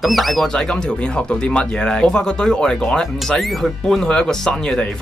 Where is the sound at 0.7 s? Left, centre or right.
Left.